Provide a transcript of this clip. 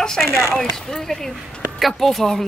Zijn daar al je spullen erin? Kapot hand.